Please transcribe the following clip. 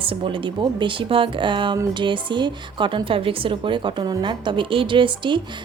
বলে দিব। বেশিরভাগ ড্রেসই কটন ফ্যাব্রিক্সের উপরে কটন ওড়নার, তবে এই ড্রেসটি